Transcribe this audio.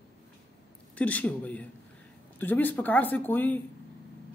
तिरछी हो गई है। तो जब इस प्रकार से कोई